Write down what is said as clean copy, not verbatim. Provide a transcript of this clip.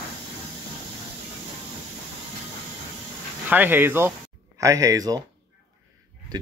Hi, Hazel. Hi, Hazel. Did